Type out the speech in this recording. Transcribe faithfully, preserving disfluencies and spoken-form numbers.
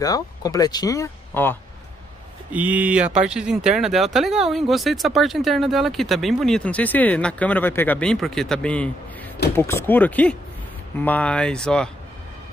Legal, completinha, ó. E a parte interna dela tá legal, hein? Gostei dessa parte interna dela aqui, tá bem bonita. Não sei se na câmera vai pegar bem, porque tá bem um pouco escuro aqui. Mas, ó,